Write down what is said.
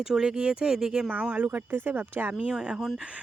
চলে গিয়েছে। এদিকে মাও আলু কাটতেছে, ভাবছে আমিও এখন।